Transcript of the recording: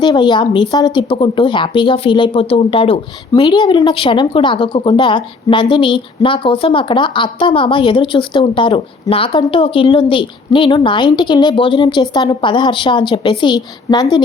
దేవయ్య మీసాలు తిప్పుకుంటూ హ్యాపీగా ఫీల్ అయిపోతూ ఉంటాడు. మీడియా వెళ్ళిన క్షణం కూడా ఆగకుండా నందిని, నా కోసం అక్కడ అత్త మామ ఎదురు చూస్తూ ఉంటారు, నాకంటూ ఒక ఇల్లుంది, నేను నా ఇంటికి వెళ్ళే భోజనం చేస్తాను పదహర్ష అని చెప్పేసి నందిని.